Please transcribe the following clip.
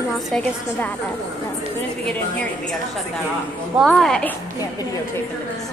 Las Vegas, Nevada. No. As soon as we get in here, we gotta shut that off. Why? Can't videotape in the